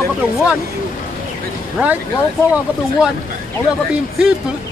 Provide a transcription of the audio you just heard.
Gonna be one, right? Our power gonna be one, and we are gonna be in people.